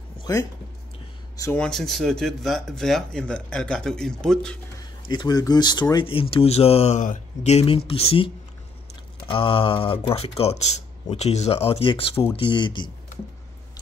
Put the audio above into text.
Okay, so once inserted that there in the Elgato input, it will go straight into the gaming PC graphic cards, which is the RTX 4080.